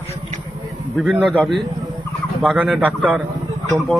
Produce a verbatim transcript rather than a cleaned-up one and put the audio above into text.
বিভিন্ন দাবি, বাগানে ডাক্তার, কম্পাউন্ডার।